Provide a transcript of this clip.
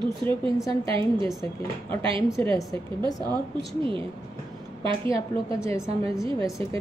दूसरे को इंसान टाइम दे सके और टाइम से रह सके, बस और कुछ नहीं है। बाकी आप लोग का जैसा मर्जी वैसे करिए।